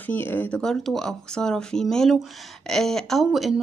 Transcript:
في تجارته أو خسارة في ماله، أو إن.